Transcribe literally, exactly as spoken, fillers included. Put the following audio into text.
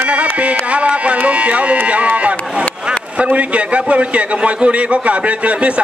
นะครับปีจ๋ารอก่อนลุงเขียวลุงเขียวรอก่อน ท่านผู้มีเกียรติครับเพื่อเป็นเกียรติกับมวยคู่นี้ขอกราบเรียนเชิญพี่